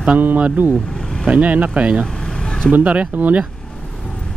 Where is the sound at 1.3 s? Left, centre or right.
Right.